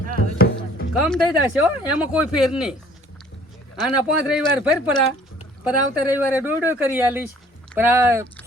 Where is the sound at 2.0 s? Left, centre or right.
Centre.